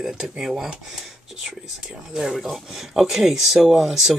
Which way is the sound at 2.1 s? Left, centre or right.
Centre.